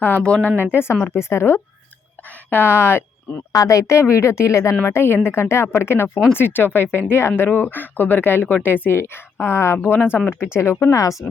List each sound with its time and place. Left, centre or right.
0.2 s speech: centre
0.6 s speech: left
3.5 s speech: left
10.9 s speech: left